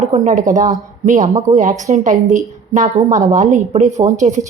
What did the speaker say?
కొన్నాడు కదా, మీ అమ్మకు యాక్సిడెంట్ అయింది, నాకు మన వాళ్ళు ఇప్పుడే ఫోన్ చేసి.